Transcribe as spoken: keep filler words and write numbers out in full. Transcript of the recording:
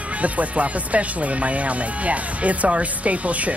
The flip-flop, especially in Miami. Yes. It's our staple shoe.